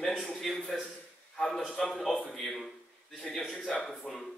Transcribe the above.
Menschen kleben fest, haben das Strampeln aufgegeben, sich mit ihrem Schicksal abgefunden.